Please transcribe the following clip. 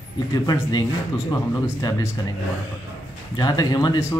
Equipments देंगे तो उसको हम लोग इस्टेब्लिश करेंगे वहाँ पर। जहाँ तक ह्यूमन रिसोर्स।